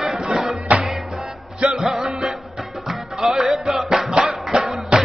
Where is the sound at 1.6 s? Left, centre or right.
Centre.